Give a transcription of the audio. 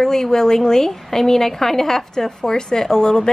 Willingly. I mean, I kind of have to force it a little bit.